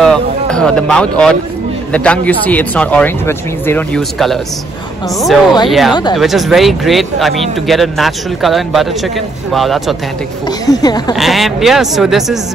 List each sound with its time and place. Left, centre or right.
0.0 s speech: centre
5.2 s speech: centre
5.7 s speech: centre
10.6 s speech: centre
11.1 s speech: centre